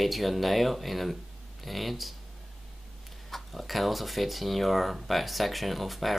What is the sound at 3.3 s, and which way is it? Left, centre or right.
Speech, centre.